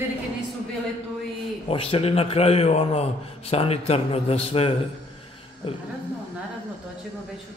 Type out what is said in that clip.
Prilike nisu bile tu i... Hoćete li na kraju ono sanitarno da sve... Naravno, naravno, to ćemo već u